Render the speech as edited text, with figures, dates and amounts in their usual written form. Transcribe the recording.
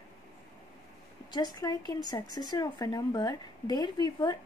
Just like in successor of a number, there we were